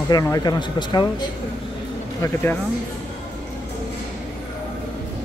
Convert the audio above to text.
Pero no, hay carnes y pescados para que te hagan.